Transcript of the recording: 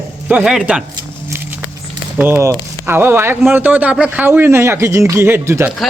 તો હેડ તાન. ઓ આવા વાયક મળતો હોય તો આપણે ખાવું નહીં આખી જિંદગી. હેડ તું તાર.